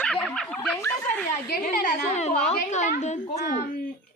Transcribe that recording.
ಗೆಂಡ ಸರಿಯಾ? ಗೆಂಡ.